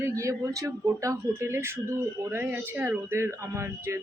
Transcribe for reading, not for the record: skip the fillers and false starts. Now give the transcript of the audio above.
গিয়ে বলছে গোটা হোটেলে শুধু ওরাই আছে, আর ওদের আমার যে।